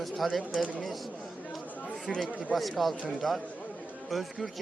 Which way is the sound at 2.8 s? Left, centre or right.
Centre.